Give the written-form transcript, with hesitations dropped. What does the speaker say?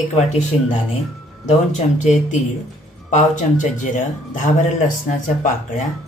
1 वाटी शेंगदाणे, 2 चमचे तीळ, पाव चमचा जिरं, 10-12 लसणाच्या पाकळ्या.